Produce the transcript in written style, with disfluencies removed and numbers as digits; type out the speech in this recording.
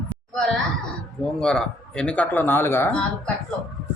గోంగూర ఎన్ని కట్టలు? నాలుగా? 4 కట్టలు.